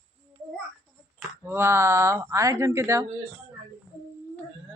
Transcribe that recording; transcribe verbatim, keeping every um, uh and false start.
Wow, আরেকজনকে দাও।